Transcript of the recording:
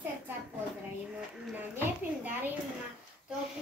Srca pozdravimo i na lijepim darivima.